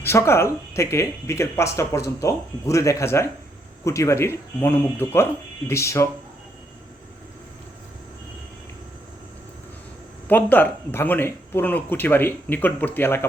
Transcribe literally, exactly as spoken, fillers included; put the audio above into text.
সকাল থেকে বিকেল পাঁচটা পর্যন্ত ঘুরে দেখা যায় কুটিবাড়ির মনোমুগ্ধকর দৃশ্য। পদ্মার ভাঙনে পুরনো কুঠিবাড়ি নিকটবর্তী এলাকা।